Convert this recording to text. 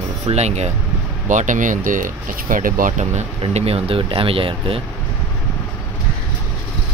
ஃபுல்லாக இங்கே பாட்டமே வந்து touch pad bottom ரெண்டுமே வந்து டேமேஜ் ஆகிருக்கு.